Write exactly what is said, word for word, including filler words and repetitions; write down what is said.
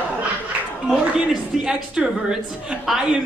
Morgan is the extrovert. I am.